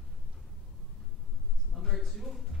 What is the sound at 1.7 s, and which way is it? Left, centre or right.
Speech, centre.